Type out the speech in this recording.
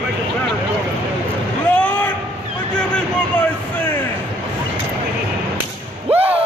Lord, forgive me for my sins. Woo!